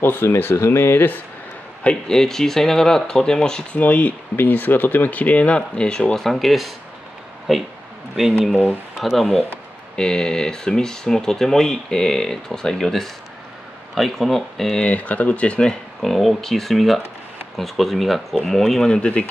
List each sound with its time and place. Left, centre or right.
0.0 s speech: left
0.6 s speech: left
2.0 s speech: centre
3.7 s speech: left
6.1 s speech: centre
9.9 s speech: centre
14.8 s speech: left
16.0 s speech: centre
18.9 s speech: left